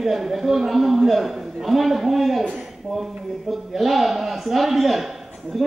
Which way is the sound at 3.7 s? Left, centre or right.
Centre.